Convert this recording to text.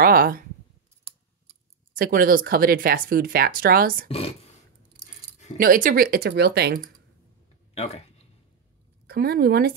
It's like one of those coveted fast food fat straws. No, it's a real thing. Okay. Come on, we want to